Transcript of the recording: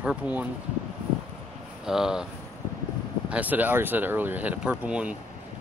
Purple one. I already said it earlier. I had a purple one.